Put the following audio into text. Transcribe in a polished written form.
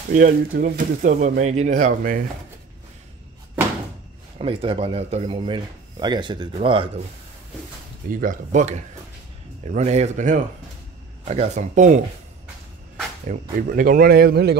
Yeah, you too. Let me put this stuff up, man. Get in the house, man. I may stay about another 30 more minutes. I got to shut this garage, though. You got the bucket and run the ass up in here. I got some boom. And they going to run their ass up in here. They